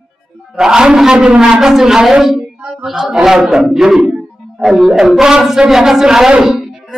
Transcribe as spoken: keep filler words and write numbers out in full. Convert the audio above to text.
فأهم حاجة إن أقسم على إيش؟ ال outcome. جميل. ال cohort study أقسم على إيش؟